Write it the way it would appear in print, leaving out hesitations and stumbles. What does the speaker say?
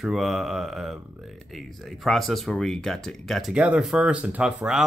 Through a process where we got together first and talked for hours.